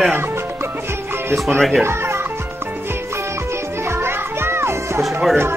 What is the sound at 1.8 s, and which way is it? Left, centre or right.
Music, right.